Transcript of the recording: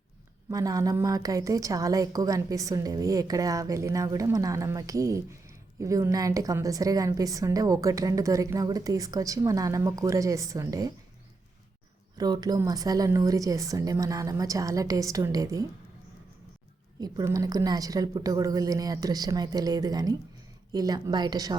మా నానమ్మకైతే చాలా ఎక్కువ కనిపిస్తుండేవి. ఎక్కడ వెళ్ళినా కూడా మా నానమ్మకి ఇవి ఉన్నాయంటే కంపల్సరీ కనిపిస్తుండే. ఒకటి రెండు దొరికినా కూడా తీసుకొచ్చి మా నానమ్మ కూర చేస్తుండే. రోట్లో మసాలా నూరి చేస్తుండే మా నానమ్మ, చాలా టేస్ట్ ఉండేది. ఇప్పుడు మనకు న్యాచురల్ పుట్టగొడుగులు తినే అదృష్టం అయితే లేదు, కానీ ఇలా బయట షాప్.